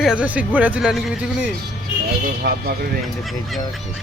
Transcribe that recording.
ঠিক আছে, শিখ ভরে ছিলেন কি বিচিগুলি? একবার ভাত মা করে রেঁধে খেয়েছি আর।